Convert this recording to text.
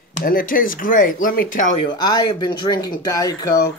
And it tastes great. Let me tell you, I have been drinking Diet Coke.